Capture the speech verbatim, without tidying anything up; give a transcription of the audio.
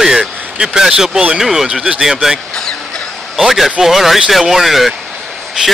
Yeah, you pass up all the new ones with this damn thing. I like that four hundred. I used to have one in a